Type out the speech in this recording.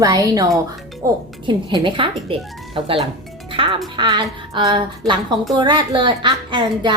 Rhino โอ้เห็นไหมคะเด็กๆ เรากำลังข้ามผ่านหลังของตัวแรดเลย up and.